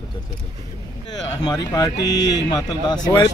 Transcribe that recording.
चर्चा चलती है। हमारी पार्टी हिमाचल दास।